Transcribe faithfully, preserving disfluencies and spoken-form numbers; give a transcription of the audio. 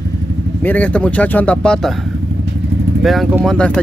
Miren, este muchacho anda a pata. Vean cómo anda esta.